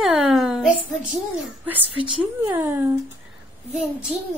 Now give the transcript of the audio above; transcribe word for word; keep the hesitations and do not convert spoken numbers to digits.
West Virginia. West Virginia. Virginia.